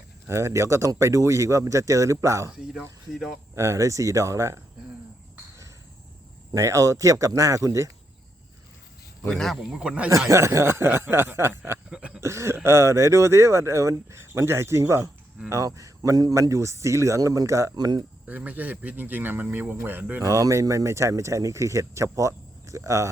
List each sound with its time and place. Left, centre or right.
0.3 s speech: right
3.5 s speech: right
6.5 s speech: right
9.2 s speech: centre
10.2 s speech: right
11.9 s a sound: centre
12.2 s speech: right
17.7 s speech: right
18.3 s speech: centre
20.2 s speech: right